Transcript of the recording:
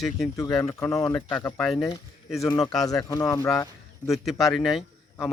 কিন্তু এখনও অনেক টাকা পাই নাই, এই জন্য কাজ এখনও আমরা ধরতে পারি নাই।